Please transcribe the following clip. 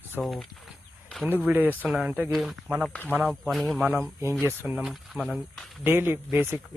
So ఎందుకు video చేస్తున్నా అంటే మన పని మనం ఏం చేస్తున్నాం, మనం డైలీ బేసిక్.